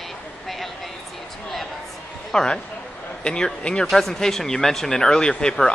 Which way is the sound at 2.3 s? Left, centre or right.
Centre.